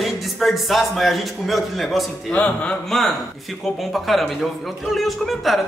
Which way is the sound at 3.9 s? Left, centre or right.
Centre.